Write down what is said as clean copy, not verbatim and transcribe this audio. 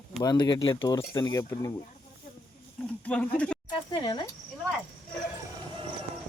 ಬಂದ್ಗಟ್ಲೆ ತೋರಿಸ್ತೇನೆ ಗಪ್ಪ ನೀವು. ಇಲ್ವಾ?